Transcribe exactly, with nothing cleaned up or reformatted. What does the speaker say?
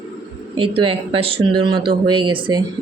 এই তো এক পাশ সুন্দর মতো হয়ে গেছে।